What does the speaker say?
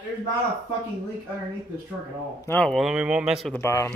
There's not a fucking leak underneath this truck at all. No, well then we won't mess with the bottom.